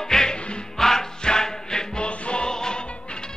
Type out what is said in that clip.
Que marcha el esposo.